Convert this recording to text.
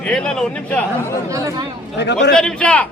ಇಲ್ಲ, ಒಂದ್ ನಿಮಿಷ, ಒಂದೇ ನಿಮಿಷ.